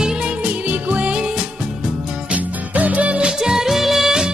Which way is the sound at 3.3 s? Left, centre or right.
Centre.